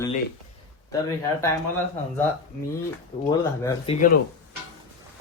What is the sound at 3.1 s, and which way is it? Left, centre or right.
Speech, centre.